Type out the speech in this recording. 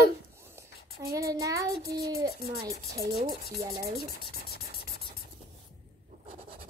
I'm gonna now do my tail yellow.